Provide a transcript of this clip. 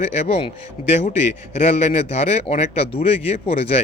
এবং দেহটি রেললাইনের ধারে অনেকটা দূরে গিয়ে পড়ে যায়।